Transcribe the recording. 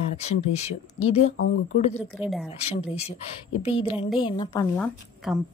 Direction ratio. இது அவங்க கொடுத்துருக்கிற டைரக்ஷன் ரேஷியோ. இப்போ இது ரெண்டையும் என்ன பண்ணலாம்?